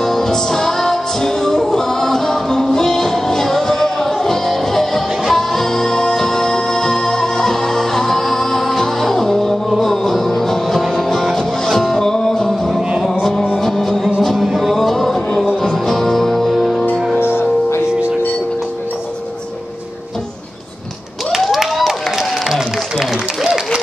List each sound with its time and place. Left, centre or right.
0.0 s music: centre
21.3 s clapping: centre
22.5 s a sound: centre